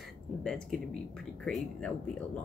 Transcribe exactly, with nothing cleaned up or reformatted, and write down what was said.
That's gonna be pretty crazy. That will be a long.